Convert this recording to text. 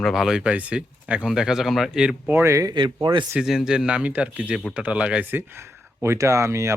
আমরা ভালোই পাইছি। এখন দেখা যাক আমরা এরপরের সিজন যে নামিতে আর কি যে ভুট্টাটা লাগাইছি ওইটা আমি।